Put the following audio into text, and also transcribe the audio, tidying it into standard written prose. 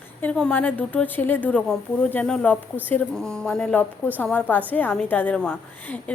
এরকম মানে দুটো ছেলে দুরকম, পুরো যেন লবকুশের, মানে লবকুশ আমার পাশে, আমি তাদের মা।